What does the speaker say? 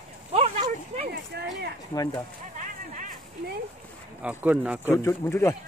បងដាក់ឆ្ងាញ់ ឆ្ងាញ់តា អរគុណអរគុណ ជុតមិនជុត។